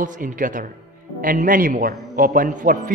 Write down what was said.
In Qatar, and many more open for.